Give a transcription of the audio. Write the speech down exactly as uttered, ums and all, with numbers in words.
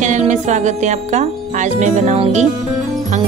Channel में स्वागत है आपका। आज मैं बनाऊंगी।